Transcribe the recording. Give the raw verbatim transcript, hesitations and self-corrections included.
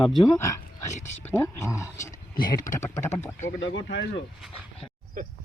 આપજો હો. હા, હાલી દઈશ બધા. હા. લે હેડ, ફટાફટ ફટાફટ. કોક દગો થાય છે.